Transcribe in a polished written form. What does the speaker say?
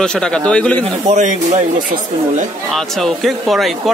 1600 টাকা। তো এগুলো কিন্তু কড়াই, এগুলো সসপ্যান বলে। আচ্ছা ওকে, কড়াই।